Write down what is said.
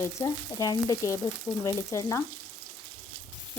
വെച്ച് 2 table spoon വെളിച്ചെണ്ണ.